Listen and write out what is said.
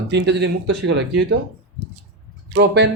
তিনটা যদি মুক্ত শিকল হয় কি হইতো? প্রোপেন।